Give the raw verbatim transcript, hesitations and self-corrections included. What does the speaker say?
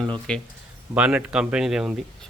Okay, bonnet కంపెనీదే ఉంది.